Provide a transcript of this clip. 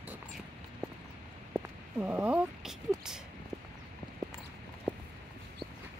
Oh, cute.